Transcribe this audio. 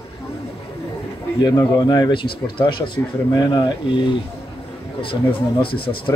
Jednoga od najvećih sportaša svih vremena i ko se ne zna nositi sa stresom.